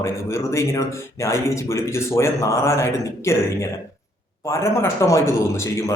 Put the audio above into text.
പറയുന്നത്. വെറുതെ ഇങ്ങനെ ന്യായീകരിച്ച് വെളുപ്പിച്ച് സ്വയം നാറാനായിട്ട് നിൽക്കരുത്. ഇങ്ങനെ പരമ കഷ്ടമായിട്ട് തോന്നുന്നു ശരിക്കും.